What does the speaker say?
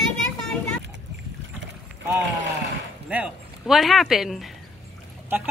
Leo. What happened?